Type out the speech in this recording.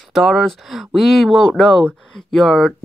Daughters, we won't know your.